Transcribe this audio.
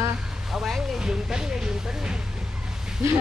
Ở bán cái dương tính, cái dương tính.